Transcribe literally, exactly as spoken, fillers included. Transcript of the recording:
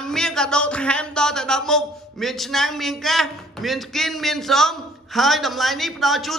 មានកាដូថែមដល់តែដប់មុខ មានឆ្នាំង មានកាស មានស្គីន មានសម ហើយតម្លៃនេះផ្ដល់ជូន។